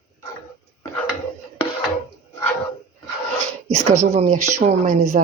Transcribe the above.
І скажу вам, якщо у мене зараз.